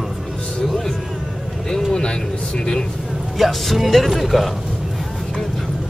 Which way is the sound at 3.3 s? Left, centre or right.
Centre.